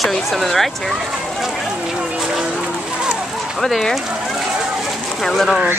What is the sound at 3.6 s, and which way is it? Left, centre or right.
Speech, centre.